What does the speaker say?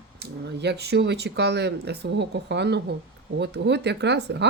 Якщо ви чекали свого коханого, от якраз.